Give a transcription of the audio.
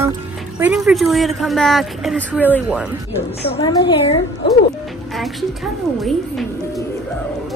Waiting for Julia to come back, and it's really warm. Don't mind my hair. Oh, actually kind of wavy though.